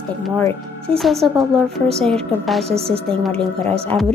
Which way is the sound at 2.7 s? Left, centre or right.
Centre.